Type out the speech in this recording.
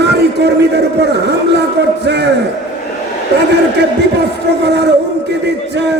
নারী কর্মীদের উপর হামলা করছে, তাদেরকে বিবস্ত্র করার হুমকি দিচ্ছে।